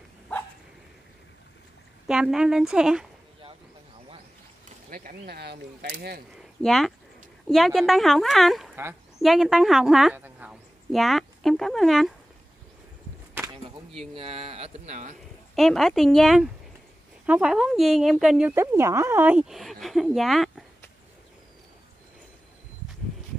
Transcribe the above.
Chàm đang lên xe. Lấy cảnh miền Tây ha. Dạ. Giao trên Tân Hồng hả anh? Hả? Giao trên Tân Hồng hả? Tân Hồng. Dạ, em cảm ơn anh. Em là phóng viên ở tỉnh nào hả? Em ở Tiền Giang. Không phải phóng viên, em kênh YouTube nhỏ thôi. Dạ.